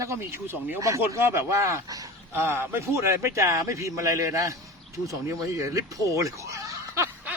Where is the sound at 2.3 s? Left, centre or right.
Right.